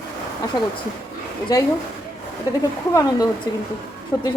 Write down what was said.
আশা করছি। তো যাই হোক, এটা দেখে খুব আনন্দ হচ্ছে কিন্তু সত্যি।